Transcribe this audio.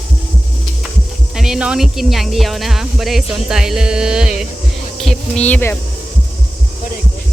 อันนี้น้องนี่กินอย่างเดียวนะคะไม่ได้สนใจเลย คลิปนี้แบบ